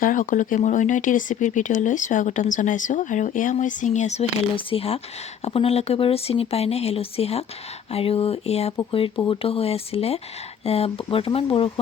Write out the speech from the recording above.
সকলোকে মোৰ অন্য এটি ৰেচিপিৰ ভিডিঅ'লৈ স্বাগতম জনাইছোঁ। আৰু এয়া মই ছিঙি আছোঁ হেলচি শাক। আপোনালোকে বাৰু চিনি পায়নে হেলচি শাক? আৰু এয়া পুখুৰীত বহুতো হৈ আছিলে, বৰ্তমান বৰষুণ।